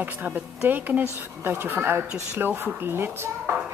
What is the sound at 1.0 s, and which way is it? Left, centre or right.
Speech, right.